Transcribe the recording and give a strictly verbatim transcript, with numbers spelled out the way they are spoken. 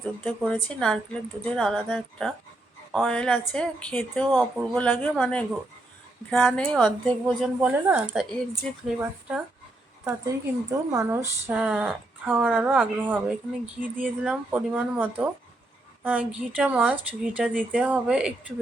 দুধ দিয়ে করেছি। নারকেলের দুধের আলাদা একটা অয়েল আছে, খেতেও অপূর্ব লাগে, মানে ঘ্রাণে অর্ধেক ভোজন বলে না, তা এর যে ফ্লেভারটা তাতেই কিন্তু মানুষ খাওয়ার আরও আগ্রহ হবে। এখানে ঘি দিয়ে দিলাম পরিমাণ মতো। ঘিটা মাস্ট, ঘিটা দিতে হবে একটু।